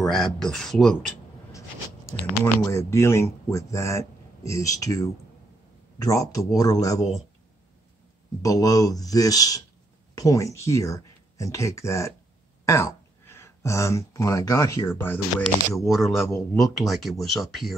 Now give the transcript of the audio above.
Grab the float. And one way of dealing with that is to drop the water level below this point here and take that out. When I got here, by the way, the water level looked like it was up here.